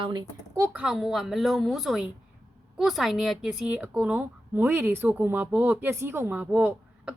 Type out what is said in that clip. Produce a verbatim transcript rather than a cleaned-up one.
င်းတယ်ကိုယ့်ခေါင်မိုးကမလုံဘူးဆိုရင်ကိုယ့်ဆိုင်ထဲကပစ္စည်းတွေအကုန်လုံးမိုးရေတွေစိုကုန်မှာပေါ့ပျက်စီးကုန်မှာပေါ့။